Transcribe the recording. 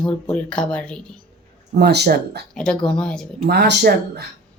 হুরপুরির খাবার রেডি। মাশাআল্লাহ। এটা ঘন হয়ে যাবে। মাশাআল্লাহ।